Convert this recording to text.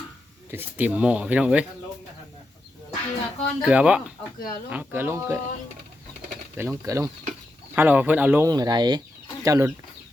จะสิเต็มหม้อพี่น้องเอ้ย เกลือก่อน เกลือบ่ เอาเกลือลง เอาเกลือลงเกลือ เกลือลงเกลือลงฮัลโหลเพิ่นเอาลงเลยไดเจ้ารถ